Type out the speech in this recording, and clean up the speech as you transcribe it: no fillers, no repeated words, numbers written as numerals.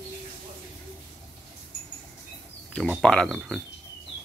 Deu uma parada, não foi?